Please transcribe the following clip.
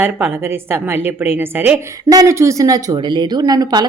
పలకరిస్తా. మళ్ళీ ఎప్పుడైనా సరే నన్ను చూసినా చూడలేదు, నన్ను.